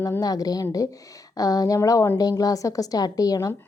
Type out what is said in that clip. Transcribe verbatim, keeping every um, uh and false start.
എന്ന് ആഗ്രഹമുണ്ട്. നമ്മളെ ഓൺലൈൻ ക്ലാസ്സൊക്കെ സ്റ്റാർട്ട് ചെയ്യണം.